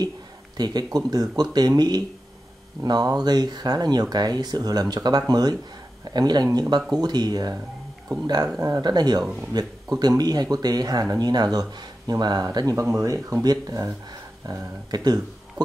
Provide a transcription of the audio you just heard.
Thì cái cụm từ quốc tế Mỹ nó gây khá là nhiều cái sự hiểu lầm cho các bác mới. Em nghĩ là những bác cũ thì cũng đã rất là hiểu việc quốc tế Mỹ hay quốc tế Hàn nó như thế nào rồi, nhưng mà rất nhiều bác mới không biết cái từ.